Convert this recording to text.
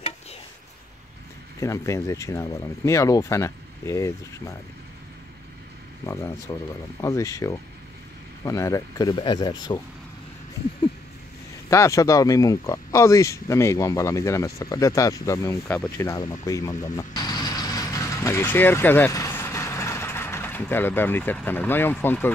Ki nem pénzért csinál valamit. Mi a lófene? Jézus Mária. Magánszorgalom. Az is jó. Van erre körülbelül 1000 szó. Társadalmi munka. Az is, de még van valami, de nem ezt akar. De társadalmi munkába csinálom, akkor így mondom. Na. Meg is érkezett. Mint előbb említettem, ez nagyon fontos.